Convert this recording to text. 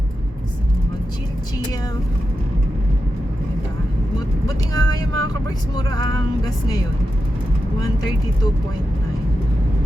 So, mag-chill-chill. Diba? Buti nga ngayon, mga kaberks, mura ang gas ngayon. 132.9.